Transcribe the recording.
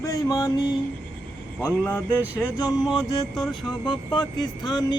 বেইমানি, বাংলাদেশে জন্ম যে তোর স্বভাব পাকিস্তানি।